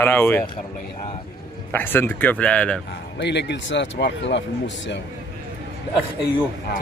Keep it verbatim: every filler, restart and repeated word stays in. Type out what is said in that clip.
راوي. فاخر والله العظيم. أحسن دكه في العالم. آه، والله الا جلسه تبارك الله في المستوى. الأخ أيوب.